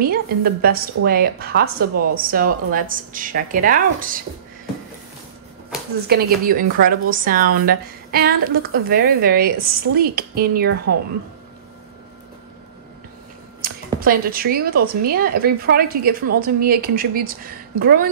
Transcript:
In the best way possible. So let's check it out. This is going to give you incredible sound and look very, very sleek in your home. Plant a tree with Ultimea. Every product you get from Ultimea contributes growing